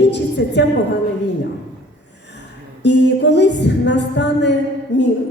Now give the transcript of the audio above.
Закінчиться ця погана війна. І колись настане мир.